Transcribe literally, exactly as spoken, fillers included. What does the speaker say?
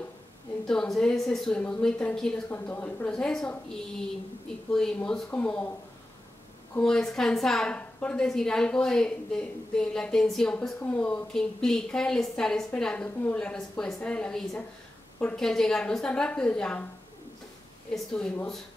Entonces estuvimos muy tranquilos con todo el proceso y, y pudimos como, como descansar, por decir algo, de, de, de la tensión pues como que implica el estar esperando como la respuesta de la visa, porque al llegarnos tan rápido ya estuvimos.